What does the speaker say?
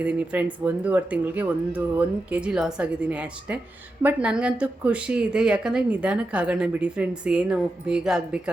ಇದ್ದೀನಿ ಫ್ರೆಂಡ್ಸ್. 1.5 ತಿಂಗಳಿಗೆ 1 KG loss ಆಗಿದ್ದೀನಿ ಅಷ್ಟೇ. ಬಟ್ ನನಗಂತೂ ಖುಷಿ ಇದೆ, ಯಾಕಂದರೆ ನಿಧಾನಕ್ಕೆ ಆಗೋಣ ಬಿಡಿ ಫ್ರೆಂಡ್ಸ್, ಏನು ಬೇಗ ಆಗಬೇಕಾ.